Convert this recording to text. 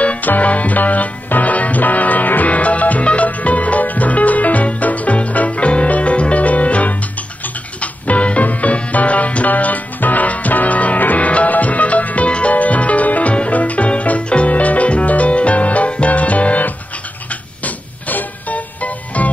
(no speech)